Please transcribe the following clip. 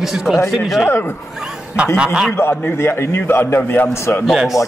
This is called Synergy. He knew that I knew the answer, not like.